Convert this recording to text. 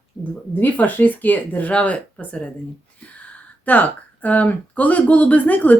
Дві фашистські держави посередині. Так, коли голуби зникли,